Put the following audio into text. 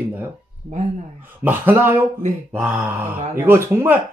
있나요? 많아요. 많아요? 네. 많아요. 와, 이거 정말.